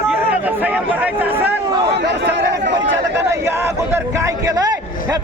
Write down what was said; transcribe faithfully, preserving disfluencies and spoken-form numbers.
इतका जर संयम बघायचा असेल तर संगणक परिचालकांना या अगोदर काय केलंय? ह्या.